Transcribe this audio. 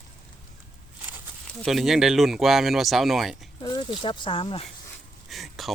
ตัวนี้ยังได้ลุ้นกว่าแม่นว่าสาวน้อย เออ สิจับสามล่ะ เขา